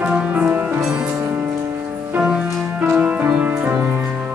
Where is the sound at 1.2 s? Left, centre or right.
Right.